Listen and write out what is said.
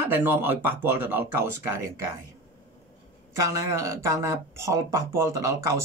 ដែលនាំឲ្យប៉ះពាល់ទៅដល់កោសិការាងកាយ។ កាលណាផលប៉ះពាល់ទៅដល់កោ